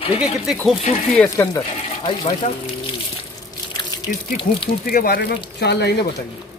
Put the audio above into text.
देखिए कितनी खूबसूरती है इसके अंदर। आई भाई साहब, इसकी खूबसूरती के बारे में चार लाइनें बताइए।